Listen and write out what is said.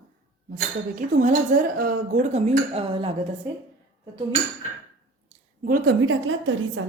मस्तपैकी. तुम्हाला जर गोड कमी लागत असेल तर तुम्ही गूळ कमी टाकला तरी चालेल.